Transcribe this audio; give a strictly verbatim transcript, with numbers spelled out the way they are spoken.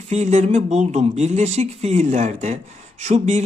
Fiillerimi buldum. Birleşik fiillerde şu bir